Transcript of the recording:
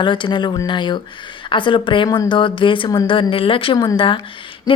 ఆలోచనలు ఉన్నాయో, అసలు ప్రేమ ఉందో, ద్వేషం ఉందో, నిర్లక్ష్యం ఉందా?